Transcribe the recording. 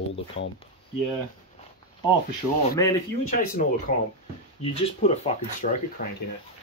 All the comp. Yeah. Oh, for sure. Man, if you were chasing all the comp, you just put a fucking stroker crank in it.